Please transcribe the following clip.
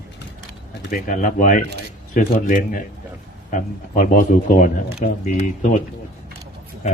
อาจจะเป็นการรับไว้ช่วยซ่อนเร้นนะ ตามพรบศุลกากรนะก็มีโทษ